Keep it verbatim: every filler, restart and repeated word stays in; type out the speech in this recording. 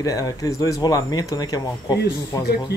Aqueles dois rolamentos, né? Que é um copinho com as Isso, fica aqui.